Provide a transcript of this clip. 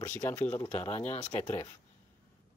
Bersihkan filter udaranya SkyDrive.